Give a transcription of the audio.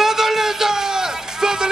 Voor de.